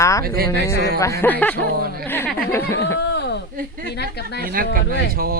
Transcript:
ไม่ใช่นายโซ ไป นะนายชอนะ โอ้มีนัดกับนาย มีนัดกับ ชอด้วย นายชอ